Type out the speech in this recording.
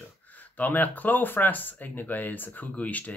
Dá mbeadh clóphreas ag na Gaeil sa chúigiú haois.